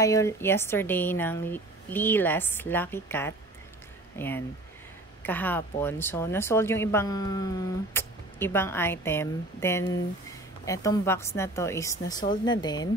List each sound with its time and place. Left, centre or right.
0.0 s speech: centre